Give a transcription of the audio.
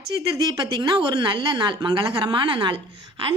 அட்சய திருதியை பார்த்தீங்கன்னா ஒரு நல்ல நாள், மங்களகரமான நாள்.